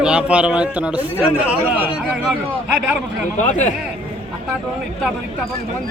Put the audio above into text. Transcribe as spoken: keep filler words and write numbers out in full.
వ్యాపారం అయితే నడుస్తుంది.